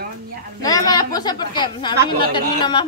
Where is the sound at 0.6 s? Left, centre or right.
Centre.